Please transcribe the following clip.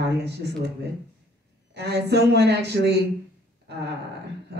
Audience just a little bit. And someone actually,